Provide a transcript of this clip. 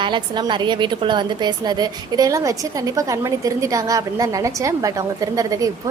Dialogues எல்லாம் நிறைய வீட்டுக்குள்ளே வந்து பேசினது, இதெல்லாம் வச்சு கண்டிப்பாக கண்மணி திருந்திட்டாங்க அப்படின்னு தான் நினச்சேன். பட் அவங்க திருந்துறதுக்கு இப்போ